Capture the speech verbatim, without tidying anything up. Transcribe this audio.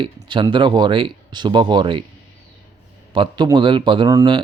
சந்திரஹோரை, சுபஹோரை. பத்து முதல் பதினொன்று.